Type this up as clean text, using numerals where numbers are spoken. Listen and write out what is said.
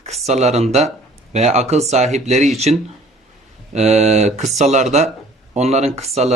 Kıssalarında veya akıl sahipleri için kıssalarda onların kıssaları.